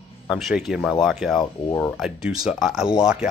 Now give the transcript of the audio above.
I'm shaky in my lockout, or I lock